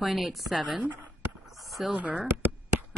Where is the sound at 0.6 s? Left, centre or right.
Right.